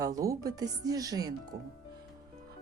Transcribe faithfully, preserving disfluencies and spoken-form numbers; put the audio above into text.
Голубити сніжинку.